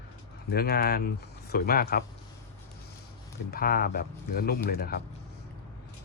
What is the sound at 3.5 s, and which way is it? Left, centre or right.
Speech, left.